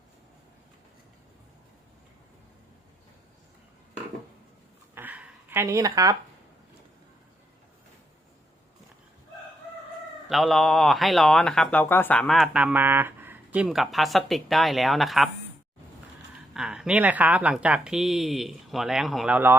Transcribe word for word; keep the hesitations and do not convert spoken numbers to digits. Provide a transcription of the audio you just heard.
แค่นี้นะครับ เรารอให้ร้อนนะครับ เราก็สามารถนำมาจิ้มกับพลาสติกได้แล้วนะครับ อ่านี่เลยครับหลังจากที่หัวแรงของเราร้อน